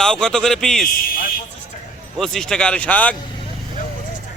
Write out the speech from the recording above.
লাউ কত করে পিস? 25 টাকা। আর শাক?